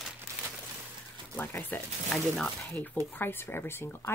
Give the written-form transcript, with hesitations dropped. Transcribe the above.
Like I said, I did not pay full price for every single